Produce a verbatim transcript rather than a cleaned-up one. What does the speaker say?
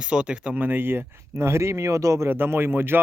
Сотих там в мене є. Нагріємо його добре, дамо йому.